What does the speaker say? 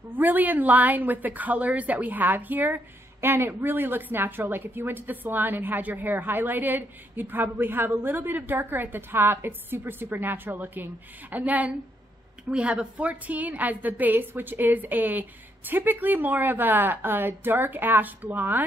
Really in line with the colors that we have here. And it really looks natural. Like if you went to the salon and had your hair highlighted, you'd probably have a little bit of darker at the top. It's super, super natural looking. And then we have a 14 as the base, which is a typically more of a dark ash blonde.